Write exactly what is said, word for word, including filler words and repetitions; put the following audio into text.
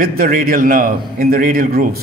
With the radial nerve in the radial groove.